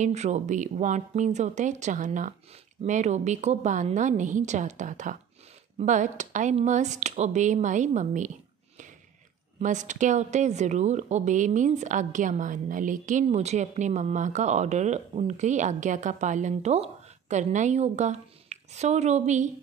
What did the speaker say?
Robi. Want means होता है चाहना। मैं रोबी को बांधना नहीं चाहता था। But I must obey my mummy. Must क्या होता है? ज़रूर। ओबे मीन्स आज्ञा मानना, लेकिन मुझे अपने मम्मा का ऑर्डर, उनकी आज्ञा का पालन तो करना ही होगा। सो रोबी।